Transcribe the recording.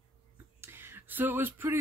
So it was pretty